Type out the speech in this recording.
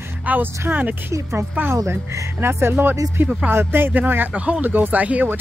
I was trying to keep from falling. And I said, Lord, these people probably think that I got the Holy Ghost out here with.